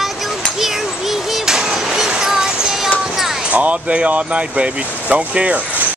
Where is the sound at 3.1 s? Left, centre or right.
Centre.